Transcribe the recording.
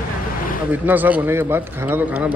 अब इतना सब होने के बाद खाना तो खाना।